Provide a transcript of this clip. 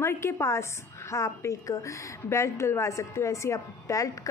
कमर के पास आप एक बेल्ट डलवा सकते हो। ऐसी आप बेल्ट।